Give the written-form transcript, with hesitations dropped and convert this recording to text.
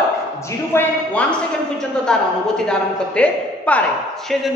0.1 second পর্যন্ত তার অনুভূতি ধারণ করতে পারে। সেজন্য।